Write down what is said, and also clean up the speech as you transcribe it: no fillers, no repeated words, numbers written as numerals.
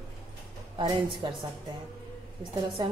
Arrange कर सकते हैं। इस तरह से हम।